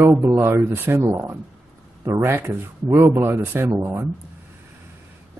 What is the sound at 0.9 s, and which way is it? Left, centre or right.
Speech, right.